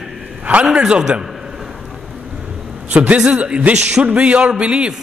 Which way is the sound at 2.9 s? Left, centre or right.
Right.